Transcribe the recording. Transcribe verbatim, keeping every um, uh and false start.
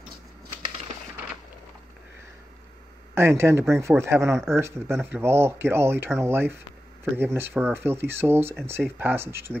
I intend to bring forth heaven on earth for the benefit of all, get all eternal life, forgiveness for our filthy souls, and safe passage to the